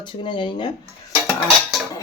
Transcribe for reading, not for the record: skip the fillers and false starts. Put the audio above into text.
পাচ্ছ কিনা জানি না। আর